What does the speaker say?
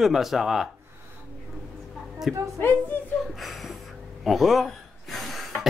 Ma Sarah. Vas-y. Encore?